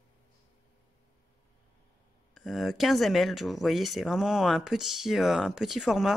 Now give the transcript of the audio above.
15 ml, vous voyez, c'est vraiment un petit format.